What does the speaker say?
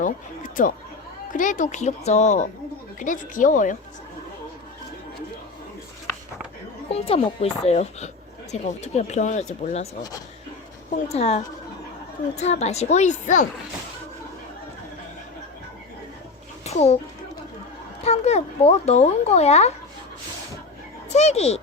그쵸? 그래도 귀엽죠? 그래도 귀여워요. 홍차 먹고 있어요. 제가 어떻게 표현할지 몰라서. 홍차 마시고 있음. 툭. 방금 뭐 넣은 거야? 체리.